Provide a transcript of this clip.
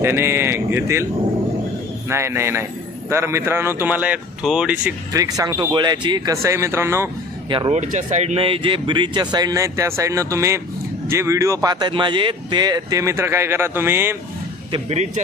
त्याने घेतील. नाही नाही नाही. तर मित्रांनो, तुम्हाला एक थोडीशी ट्रिक सांगतो गोळ्याची. कसं आहे मित्रांनो, या रोडच्या साईडनं, जे ब्रिजच्या साईडनं आहे, त्या साईडनं तुम्ही जे व्हिडिओ पाहतायत माझे, ते ते मित्र काय करा तुम्ही, ते ब्रिजच्या.